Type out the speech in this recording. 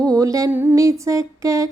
పూలన్నీ చక్కగా.